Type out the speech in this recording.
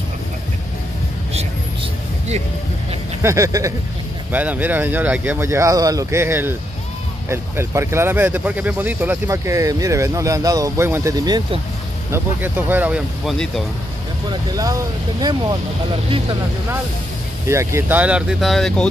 Bueno, mira, señores, aquí hemos llegado a lo que es el Parque La Alameda. Este parque es bien bonito. Lástima que, mire, no le han dado buen mantenimiento. No porque esto fuera bien bonito. Ya por aquel lado tenemos al artista nacional. Y aquí está el artista de